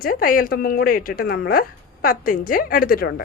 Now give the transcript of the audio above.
തയ്യൽ തുമ്പും കൂടെ ഇട്ടിട്ട് നമ്മൾ 10 ഇഞ്ച് എടുത്തിട്ടുണ്ട്.